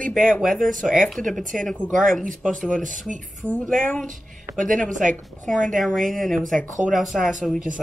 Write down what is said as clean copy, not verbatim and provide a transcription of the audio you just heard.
Bad weather, so after the botanical garden, we supposed to go to Sweet Food Lounge, but then it was like pouring down rain and it was like cold outside, so we just